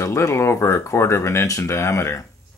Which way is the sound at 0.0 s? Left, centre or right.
Left.